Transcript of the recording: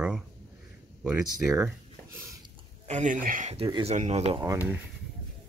But it's there. And then there is another on.